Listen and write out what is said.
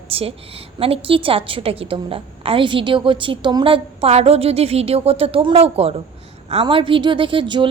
মানে কি চাচ্ছটা কি তোমরা? আমি ভিডিও করছি, তোমরা পারো যদি ভিডিও করতে তোমরাও করো। আমার ভিডিও দেখে জ্বলে।